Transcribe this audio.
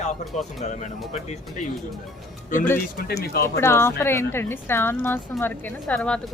Offer కోసం కదా madam, ఒకటి తీసుకుంటే యూజ్ ఉండదు, రెండు తీసుకుంటే మీకు ఆఫర్. ఇప్పుడు ఆఫర్ ఏంటండి? శ్రావణ మాసం వరకైనా తర్వాత?